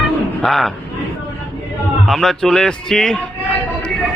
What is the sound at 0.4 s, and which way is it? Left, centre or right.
Speech, centre.